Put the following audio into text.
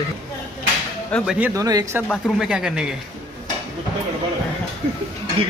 अरे बनिए, दोनों एक साथ बाथरूम में क्या करने गए?